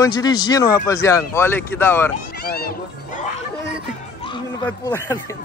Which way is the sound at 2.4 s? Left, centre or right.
Left.